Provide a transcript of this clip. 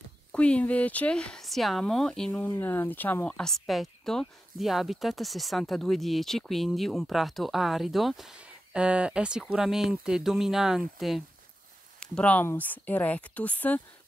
Qui invece siamo in un, diciamo, aspetto di habitat 6210, quindi un prato arido. È sicuramente dominante Bromus erectus.